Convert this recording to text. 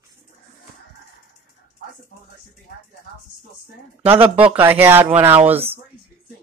Another book I had when I was